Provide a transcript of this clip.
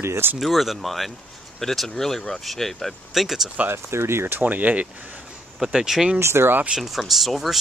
It's newer than mine, but it's in really rough shape. I think it's a 530 or 28. But they changed their option from silver.